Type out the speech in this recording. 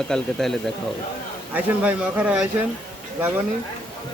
কালকে তাহলে দেখা হবে। আইসেন ভাই, মখারা আইসেন, যাবনি।